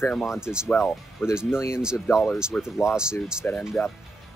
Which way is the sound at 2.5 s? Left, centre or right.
Centre.